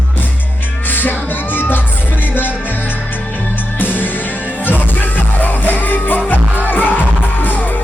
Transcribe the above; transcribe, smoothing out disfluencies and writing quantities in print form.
Ще мені так приверне. Дуже дорогий подарок.